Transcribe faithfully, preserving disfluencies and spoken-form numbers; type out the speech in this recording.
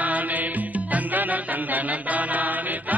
தந்தன தந்தன தானானே.